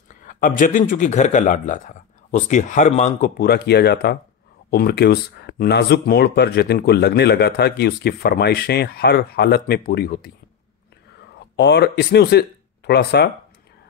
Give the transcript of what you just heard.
अब जतिन चूंकि घर का लाडला था, उसकी हर मांग को पूरा किया जाता। उम्र के उस नाजुक मोड़ पर जतिन को लगने लगा था कि उसकी फरमाइशें हर हालत में पूरी होती हैं और इसने उसे थोड़ा सा